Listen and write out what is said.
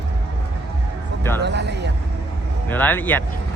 สุดยอด เหลือรายละเอียด เหลือรายละเอียด